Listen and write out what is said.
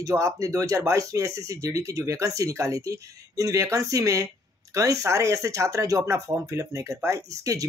जो आपने 2022 में SSC GD की जो वैकेंसी निकाली थी, इन वैकेंसी में कई सारे ऐसे छात्र हैं जो अपना form fill up नहीं कर पाए। इसके।